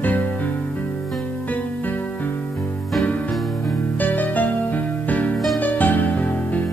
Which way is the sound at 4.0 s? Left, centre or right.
Left.